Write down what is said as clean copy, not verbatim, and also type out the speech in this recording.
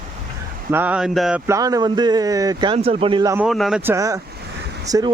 நான் இந்த பிளானை வந்து கேன்சல் பண்ணிடலாமோன்னு நினச்சேன். சரி.